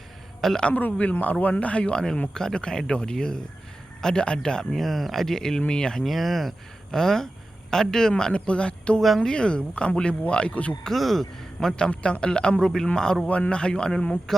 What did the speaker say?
Al-amru bil ma'ruf wan nahyu 'anil munkar ada kaedah dia. Ada adabnya, ada ilmiahnya. Ha? Ada makna peraturan dia. Bukan boleh buat ikut suka. Mentang-mentang al-amru bil ma'ruf wan nahyu 'anil munkar.